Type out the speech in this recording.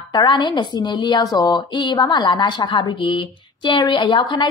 124 ယောက်စွာ AA ဘက်မှာ လက်နက်ချခပြီးကေ ကျန်ရေ အယောက်